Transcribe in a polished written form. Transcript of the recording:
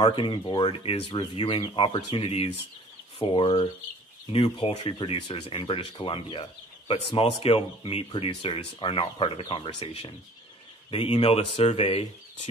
Marketing Board is reviewing opportunities for new poultry producers in British Columbia, but small-scale meat producers are not part of the conversation. They emailed a survey.